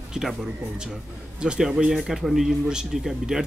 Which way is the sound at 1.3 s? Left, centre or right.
Centre.